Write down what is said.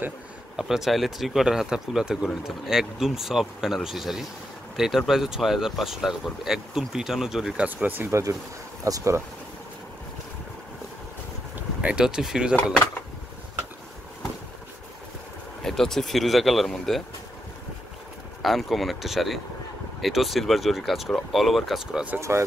আপনারা চাইলে 3/4 হাতা ফুল হাতে করে নিতে পারেন। একদম সফট বেনারসি শাড়ি। তো এটার প্রাইস 6500 টাকা পড়বে। একদম পিটানো জরির কাজ করা, সিলভার জরির কাজ করা। এটা হচ্ছে ফিরোজা কালার, এটা হচ্ছে ফিরোজা কালার মধ্যে আনকমন একটা শাড়ি। এটাও সিলভার জরির কাজ করা, অল ওভার কাজ করা আছে। 6।